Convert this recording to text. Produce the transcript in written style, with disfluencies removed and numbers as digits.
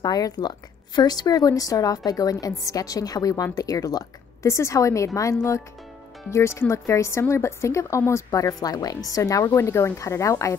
Look. First, we are going to start off by going and sketching how we want the ear to look. This is how I made mine look. Yours can look very similar, but think of almost butterfly wings. So now we're going to go and cut it out. I have